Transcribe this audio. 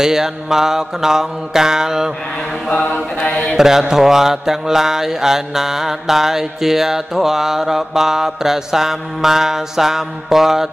មានមកក្នុងកាល ព្រះធម៌ទាំងឡាយឯណាដែលជាធម៌របស់ព្រះសម្មាសម្ពុទ្ធ។